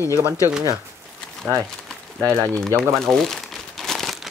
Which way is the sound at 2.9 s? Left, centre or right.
Centre.